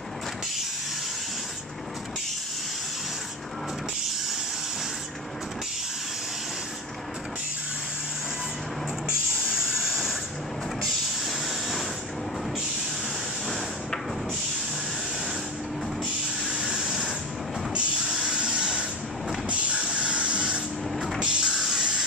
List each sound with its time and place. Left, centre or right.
9.0 s spray: centre
10.8 s a sound: centre
16.4 s vehicle: centre
17.7 s printer: centre
19.5 s spray: right
21.2 s music: centre